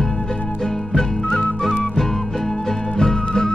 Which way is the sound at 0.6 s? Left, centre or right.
Centre.